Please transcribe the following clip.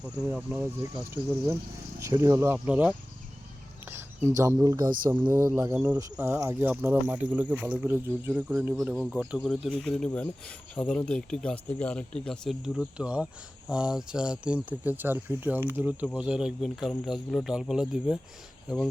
প্রথমে আপনারা যে কাজটি করবেন সেটি হলো, আপনারা জামরুল গাছ লাগানোর আগে আপনারা মাটিগুলোকে ভালো করে জোর জোরে করে নেবেন এবং গর্ত করে তৈরি করে নেবেন। সাধারণত একটি গাছ থেকে আরেকটি গাছের দূরত্ব 3 থেকে 4 ফিট দূরত্ব বজায় রাখবেন, কারণ গাছগুলো ডালপালা দিবে এবং।